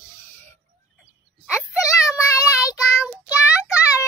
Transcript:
अस्सलाम वालेकुम, क्या कर?